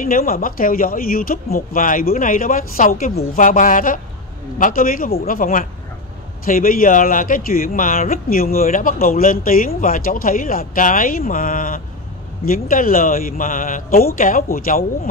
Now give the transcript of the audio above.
Nếu mà bác theo dõi YouTube một vài bữa nay đó bác, sau cái vụ Va Ba đó, bác có biết cái vụ đó phải không ạ? Thì bây giờ là cái chuyện mà rất nhiều người đã bắt đầu lên tiếng, và cháu thấy là cái mà những cái lời mà tố cáo của cháu.